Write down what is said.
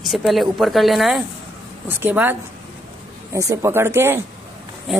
इसे पहले ऊपर कर लेना है, उसके बाद ऐसे पकड़ के।